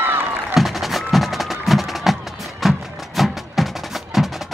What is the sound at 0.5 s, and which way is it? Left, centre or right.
Music, centre.